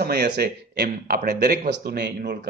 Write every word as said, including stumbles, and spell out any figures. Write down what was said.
સમય હશે એમ આપણે દરેક વસ્તુને ઇન્વોલ્વ.